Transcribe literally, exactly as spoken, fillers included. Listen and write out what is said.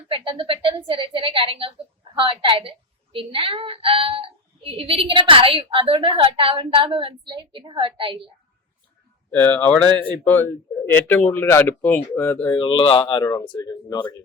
പെട്ടെന്ന് പെട്ടെന്ന് ചെറിയ ചെറിയ കാര്യങ്ങൾക്ക് ഹേർട്ട് ആയത്. പിന്നെ ആഹ് ഇ- ഇവരിങ്ങനെ പറയും, അതുകൊണ്ട് ഹേർട്ട് ആവണ്ടെന്ന് മനസ്സിലായി. പിന്നെ ഹേർട്ട് ആയില്ല. ഏഹ് അവിടെ ഇപ്പൊ ഏറ്റവും കൂടുതൽ ഒരു അടുപ്പം ഏഹ് ഉള്ളത് ആ- ആരോടാണ് ശരിക്കും നോറയ്ക്ക്?